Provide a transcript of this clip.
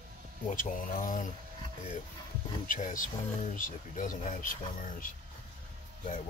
What's going on, if Hooch has swimmers, if he doesn't have swimmers. That